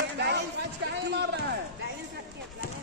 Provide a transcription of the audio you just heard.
पंच काहे मार रहा है?